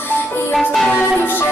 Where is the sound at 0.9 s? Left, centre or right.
Left.